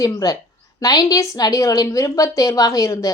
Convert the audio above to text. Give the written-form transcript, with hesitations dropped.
Simran. 90s நடிகர்களின் விருப்பத் தேர்வாக இருந்த.